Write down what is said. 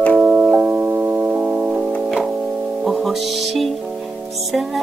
お星。